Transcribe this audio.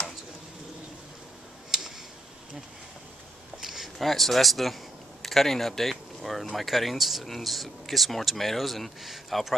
Alright, so that's the cutting update, or my cuttings, and get some more tomatoes, and I'll probably